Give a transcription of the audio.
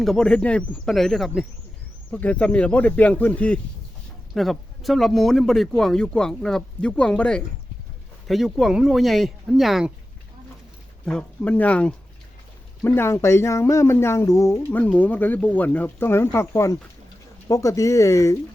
ก็บ่ได้เฮ็ดใหญ่ปานใดเด้อครับนี่ เพิ่นเฮ็ดส่ำนี้ล่ะบ่ได้เปลียงพื้นที่ นะครับสำหรับหมูนี่บ่ได้กว้างอยู่กว้างนะครับอยู่กว้างบ่ได้ ถ้าอยู่กว้างมันบ่ใหญ่มันย่าง นะครับมันย่าง มันย่างไปย่างมามันย่างดูมันหมูมันก็เลยบ่อ้วนนะครับต้องให้มันพักผ่อน ปกติ